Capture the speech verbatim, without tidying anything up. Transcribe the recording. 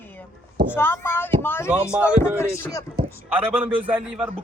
Şu an mavi, mavi Şu an mavi böyle orta karışımı yeşil. yapılmış. Arabanın bir özelliği var. Bu.